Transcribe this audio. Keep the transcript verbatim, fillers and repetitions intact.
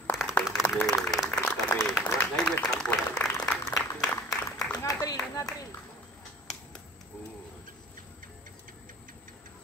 Déjenme, búscame, no, nadie no están por ahí. Un atril, un atril. Un-